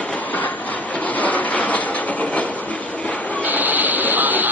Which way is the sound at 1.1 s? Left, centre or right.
Left.